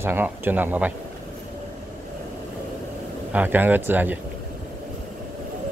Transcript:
场哈，就那，拜拜。啊，感个自然点。